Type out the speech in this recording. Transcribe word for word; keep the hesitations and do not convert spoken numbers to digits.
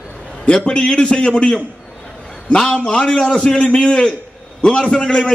எப்படி ஈடு செய்ய முடியும்? நாம் மாநில அரசுகளின் மீது விமர்சனங்களை.